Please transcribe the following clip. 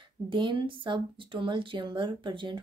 Then sub stomal chamber present.